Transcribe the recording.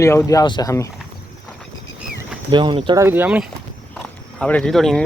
આવતી આવશે હમી. બેહુને ચડાવી દઈએ હમણી. આપણે ટીટોડી.